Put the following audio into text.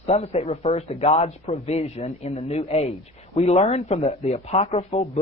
Some say it refers to God's provision in the new age. We learn from the apocryphal